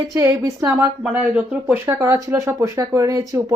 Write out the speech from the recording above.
এই বিছনা আমার মানে যতটুকু পরিষ্কার করা ছিল সব পরিষ্কার করে নিয়েছি। উপর।